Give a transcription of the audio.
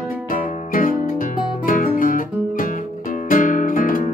(no speech)